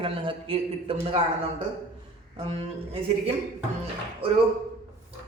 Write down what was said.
നിങ്ങൾക്ക് കിട്ടുമെന്ന് കാണുന്നുണ്ട്. ശരിക്കും ഒരു.